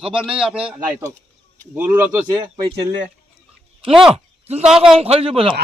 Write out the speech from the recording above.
ખબર નહીં આપણે. ના, એ તો ગોરુ તો છે પછી છેલ્લે. હા, ચિંતા ના કરો, હું ખાઈ જઈશ બધા.